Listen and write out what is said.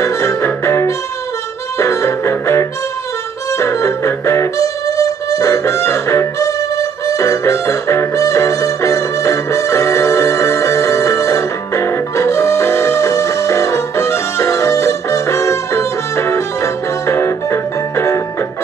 (no speech)